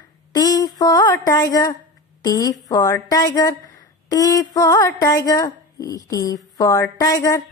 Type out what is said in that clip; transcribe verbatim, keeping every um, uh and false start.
T for tiger, T for tiger, T for tiger, T for tiger.